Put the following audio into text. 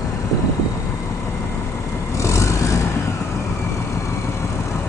(no speech)